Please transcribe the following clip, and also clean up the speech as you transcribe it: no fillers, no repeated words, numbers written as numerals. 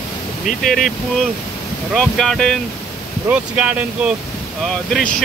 मितेरी पुल, रक गार्डन, रोज गार्डनको दृश्य।